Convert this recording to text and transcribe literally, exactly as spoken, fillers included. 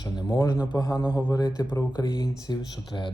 Що не можна погано говорити про українців, що треба.